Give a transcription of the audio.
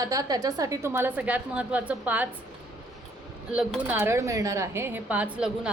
आता त्याच्यासाठी तुम्हाला सगळ्यात महत्त्वाचं 5 लघु नारळ मिळणार आहे. हे 5 लघु.